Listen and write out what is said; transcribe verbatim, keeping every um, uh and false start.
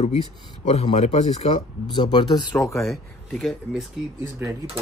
Rupees. और हमारे पास इसका ज़बरदस्त स्टॉक आया है, ठीक है। इसकी इस ब्रांड की।